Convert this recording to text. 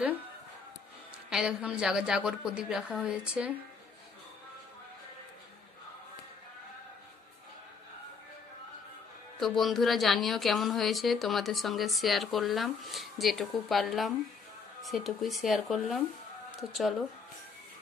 এই দেখো জাগর প্রদীপ রাখা হয়েছে। তো বন্ধুরা জানিও কেমন হয়েছে, তোমাদের সঙ্গে শেয়ার করলাম, যেটুকু পারলাম সেটুকুই শেয়ার করলাম। তো চলো।